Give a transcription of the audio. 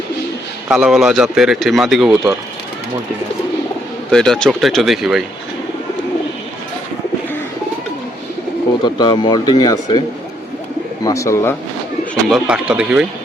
কালো গলা জাতের একটি মাদি কবুতর। তো এটা চোখটা একটু দেখি ভাই। কবুতরটা মল্টিং এ আছে মাশাআল্লাহ, সুন্দর। পাকটা দেখি ভাই।